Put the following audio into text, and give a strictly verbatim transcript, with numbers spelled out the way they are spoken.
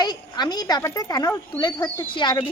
আমি ব্যাপারটা কেন তুলে ধরতেছি আরও।